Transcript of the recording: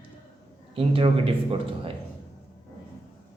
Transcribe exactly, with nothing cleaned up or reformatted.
Interrogative করতে হয়।